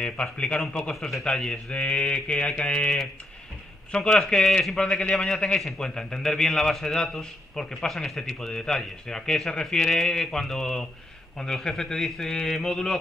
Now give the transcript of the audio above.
Para explicar un poco estos detalles de que hay que... Son cosas que es importante que el día de mañana tengáis en cuenta, entender bien la base de datos, porque pasan este tipo de detalles. De a qué se refiere cuando el jefe te dice módulo.